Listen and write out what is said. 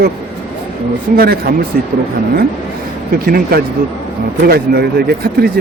순간에 감을 수 있도록 하는 그 기능까지도 들어가 있습니다. 그래서 이게 카트리지.